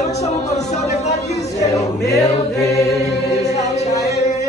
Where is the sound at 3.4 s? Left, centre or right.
Left.